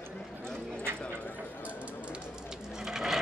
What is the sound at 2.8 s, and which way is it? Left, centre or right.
Sewing machine, centre.